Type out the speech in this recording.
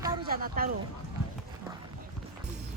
따로잖아, 따로.